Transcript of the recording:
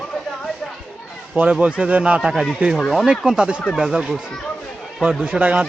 পরে বলছে যে না, টাকা দিতেই হবে। অনেকক্ষণ তাদের সাথে বেজাল করছি, পরে 200 টাকা।